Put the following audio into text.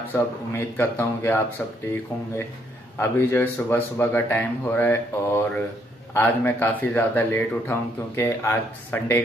सब उम्मीद करता हूँ कि आप सब ठीक होंगे। अभी जो है सुबह सुबह का टाइम हो रहा है और आज मैं काफ़ी ज़्यादा लेट उठा हूँ क्योंकि आज संडे।